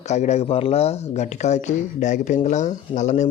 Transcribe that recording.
కాకిడాగి పర్ల, గట్టికాకి, డాగి పింగళ, నల్ల.